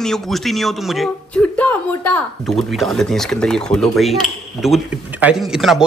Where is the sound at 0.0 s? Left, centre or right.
Centre.